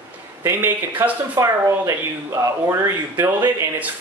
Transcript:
They make a custom firewall that you order, you build it, and it's